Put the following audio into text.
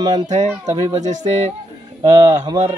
मानते हैं। तभी वजह से हमर।